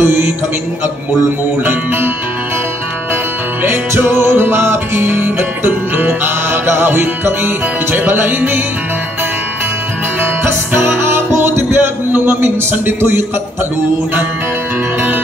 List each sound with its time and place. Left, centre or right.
0.0 s mantra: right
1.6 s music: right
3.6 s music: right
10.2 s music: right